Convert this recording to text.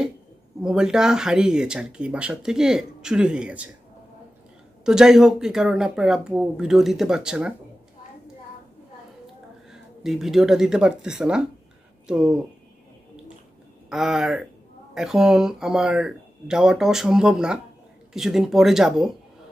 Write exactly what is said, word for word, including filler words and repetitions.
মোবাইলটা হারিয়ে গেছে আর কি, বাসার থেকে চুরি হয়ে গেছে। তো যাই হোক, এই কারণে আপনার আপু ভিডিও দিতে পারছে না, ভিডিওটা দিতে পারতেছে না। তো আর এখন আমার যাওয়াটাও সম্ভব না, কিছুদিন পরে যাব।